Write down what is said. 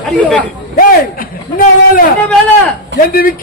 ஏய், என்ன வேலை? என்ன வேலை? எந்த?